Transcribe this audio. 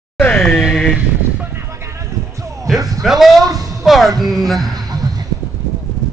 His fellow Spartan.